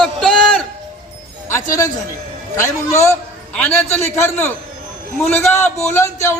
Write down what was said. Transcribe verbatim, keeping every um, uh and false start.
Doctor अचानक झाले. काय म्हणलो? आण्याचं लिखाणं मुलगा बोलन तेवढा.